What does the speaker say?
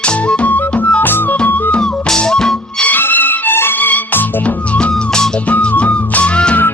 (no speech)